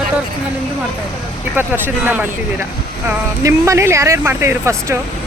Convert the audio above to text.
ವರ್ಷದಿಂದ ಮಾಡ್ತಾ ಇದ್ದೀವಿ. 20 ವರ್ಷದಿಂದ ಮಾಡ್ತಿದ್ದೀರಾ. ನಿಮ್ಮ ಮನೇಲಿ ಯಾರ್ಯಾರು ಮಾಡ್ತಾಯಿದ್ರು ಫಸ್ಟು?